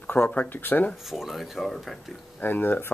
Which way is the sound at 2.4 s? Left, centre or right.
Left.